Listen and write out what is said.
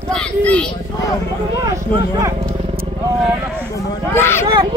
Come on.